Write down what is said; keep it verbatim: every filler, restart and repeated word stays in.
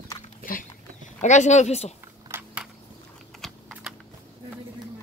Okay. I got another pistol.